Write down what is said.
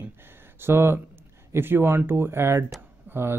So if you want to add